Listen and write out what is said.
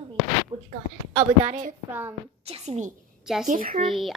Which got? Oh, we got it from Jessii Vee. Jessii Vee.